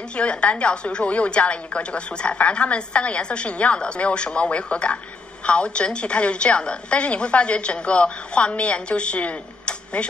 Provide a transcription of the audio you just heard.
整体有点单调，所以说我又加了一个这个素材。反正它们三个颜色是一样的，没有什么违和感。好，整体它就是这样的，但是你会发觉整个画面就是没什。